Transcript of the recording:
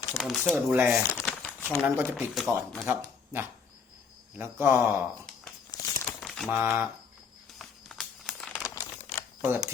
สปอนเซอร์ดูแล ช่องนั้นก็จะปิดไปก่อนนะครับนะ แล้วก็ มา เปิด